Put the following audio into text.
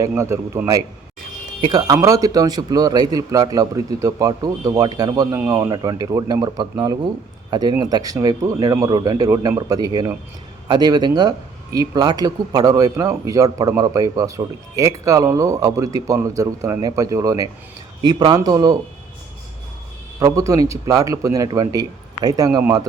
వేగంగా జరుగుతున్నాయి. ఇక అమరావతి టౌన్షిప్లో రైతుల ప్లాట్ల అభివృద్ధితో పాటు వాటికి అనుబంధంగా ఉన్నటువంటి రోడ్ నెంబర్ 14, అదేవిధంగా దక్షిణ వైపు నిడమర్రు రోడ్డు అంటే రోడ్ నెంబర్ 15, అదేవిధంగా ఈ ప్లాట్లకు పడమర వైపున విజయవాడ పడమర బైపాస్ రోడ్డు ఏకకాలంలో అభివృద్ధి పనులు జరుగుతున్న నేపథ్యంలోనే ఈ ప్రాంతంలో ప్రభుత్వం నుంచి ప్లాట్లు పొందినటువంటి రైతాంగం మాత్రం.